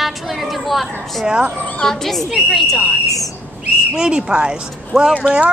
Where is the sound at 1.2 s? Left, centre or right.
Centre.